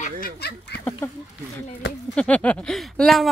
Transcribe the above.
La